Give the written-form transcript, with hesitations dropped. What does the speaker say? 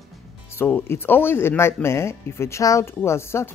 So it's always a nightmare if a child who has sat